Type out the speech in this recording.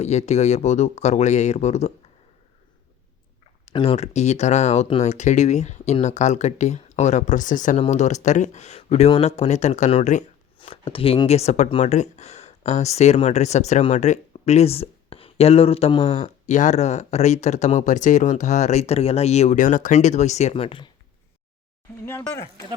ಎತ್ತಿಗಾಗಿರ್ಬೋದು, ಕರುಗಳಿಗೆ ಆಗಿರ್ಬೋದು. ನೋಡಿರಿ, ಈ ಥರ ಅವತ್ತನ್ನ ಕೆಡವಿ ಇನ್ನು ಕಾಲು ಕಟ್ಟಿ ಅವರ ಪ್ರೊಸೆಸನ್ನು ಮುಂದುವರಿಸ್ತಾರೆ. ವಿಡಿಯೋನ ಕೊನೆ ತನಕ ನೋಡಿರಿ ಮತ್ತು ಹೀಗೆ ಸಪೋರ್ಟ್ ಮಾಡಿರಿ, ಶೇರ್ ಮಾಡಿರಿ, ಸಬ್ಸ್ಕ್ರೈಬ್ ಮಾಡಿರಿ ಪ್ಲೀಸ್. ಎಲ್ಲರೂ ತಮ್ಮ ಯಾರು ರೈತರು ತಮ್ಮ ಪರಿಚಯ ಇರುವಂತಹ ರೈತರಿಗೆಲ್ಲ ಈ ವಿಡಿಯೋನ ಖಂಡಿತವಾಗಿ ಶೇರ್ ಮಾಡಿರಿ.